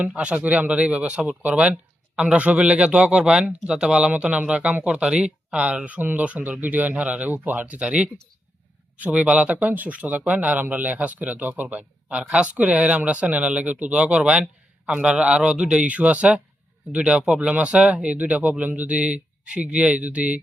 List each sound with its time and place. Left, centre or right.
0.1 s speech: centre
7.8 s speech: centre